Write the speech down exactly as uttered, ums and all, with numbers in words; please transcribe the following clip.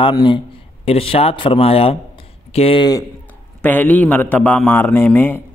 ने इरशाद फरमाया कि पहली मर्तबा मारने में।